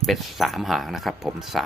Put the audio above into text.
เบ็ด3หางนะครับผม